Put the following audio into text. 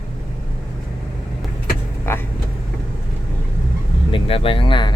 ไป หนึ่งกันไปข้างหน้า